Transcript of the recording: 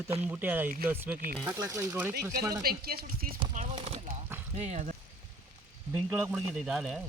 ತಂದ್ಬಿಟ್ಟು ಇದು ಹಚ್ಬೇಕು ಈಗ. ಹಾಕ್ಲಾಕ್ಲ ಇದ್ರೊಳಗೆ ಪ್ರೆಸ್ ಮಾಡ. ಏ, ಅದ ಬೆಂಕಿ ಒಳಗೆ ಮುಳುಗಿದೆ ಇದಾಲೆ.